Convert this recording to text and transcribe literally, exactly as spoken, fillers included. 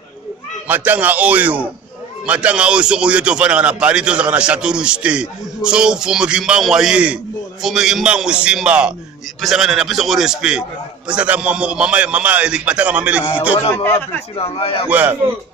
Matanga oyo, matanga oyo, soki oye, tofandaka na Paris, tozalaka na Château Rouge te. So Fumuki Mbangu aye, Fumuki Mbangu simba, pesaka nani, apesako respect, pesa ata mwa moko. Mama, mama eleki matanga, mama eleki kitoko. Ouais.